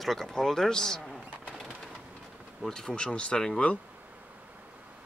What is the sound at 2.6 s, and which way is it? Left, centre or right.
Speech, centre.